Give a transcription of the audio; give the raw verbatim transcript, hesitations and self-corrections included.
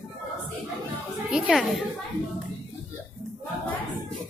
ये क्या है?